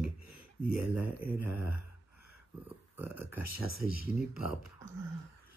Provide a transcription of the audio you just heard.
E ela era a cachaça Ginipapo.